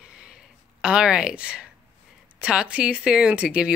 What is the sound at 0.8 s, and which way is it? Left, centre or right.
Speech, centre.